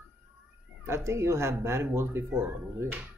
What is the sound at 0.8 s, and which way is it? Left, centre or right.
Speech, right.